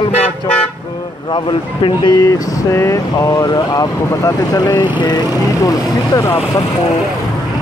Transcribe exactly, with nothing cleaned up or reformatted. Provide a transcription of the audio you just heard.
चौक रावलपिंडी से। और आपको बताते चले कि ईद उल फितर आप सबको।